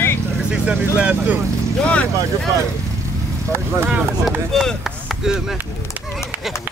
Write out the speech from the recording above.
Let me see some of these last two. Good fight, good fight. Good, man.